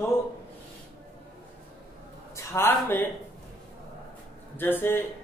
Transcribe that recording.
तो क्षार में जैसे